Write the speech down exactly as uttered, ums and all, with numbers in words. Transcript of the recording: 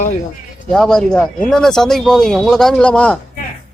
வியாபாரி தான். எந்தெந்த சந்தைக்கு போவீங்க? உங்களை காமிக்கலாமா?